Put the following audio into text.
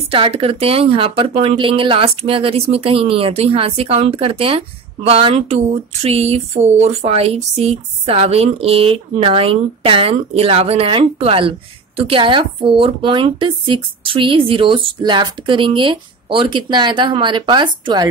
Start करते हैं, यहाँ पर पॉइंट लेंगे लास्ट में, अगर इसमें कहीं नहीं है तो यहाँ से काउंट करते हैं 1 2 3 4 5 6 7 8 9 10 11 एंड 12। तो क्या आया 4.630 लेफ्ट करेंगे और कितना आया था हमारे पास 12।